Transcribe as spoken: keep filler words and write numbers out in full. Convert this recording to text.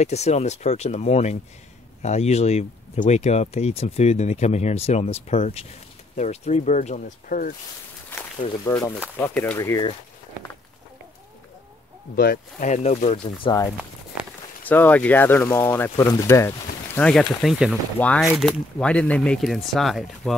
Like to sit on this perch in the morning. Uh, usually they wake up, they eat some food, then they come in here and sit on this perch. There was three birds on this perch. There was a bird on this bucket over here, but I had no birds inside. So I gathered them all and I put them to bed. And I got to thinking, why didn't why didn't they make it inside? Well,